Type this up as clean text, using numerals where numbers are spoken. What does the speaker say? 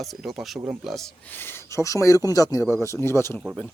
এটাও 500 গ্রাম প্লাস। সবসময় এরকম জাত নির্বাচন করবেন।